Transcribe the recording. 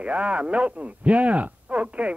Yeah, Milton. Yeah. Okay,